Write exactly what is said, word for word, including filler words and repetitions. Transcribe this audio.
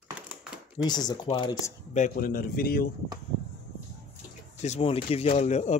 Reese's Aquatics back with another video. Just wanted to give y'all a little